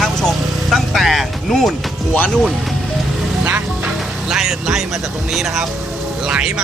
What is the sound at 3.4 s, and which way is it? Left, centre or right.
Music, right.